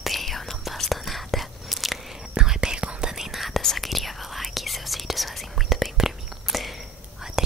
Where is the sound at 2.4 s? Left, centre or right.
Centre.